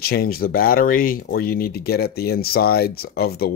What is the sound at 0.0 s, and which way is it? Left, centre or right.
Speech, left.